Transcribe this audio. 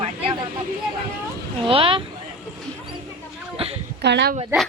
વાહ, ઘણા બધા.